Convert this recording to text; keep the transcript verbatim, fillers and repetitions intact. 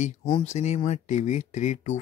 Home Cinema T V three two.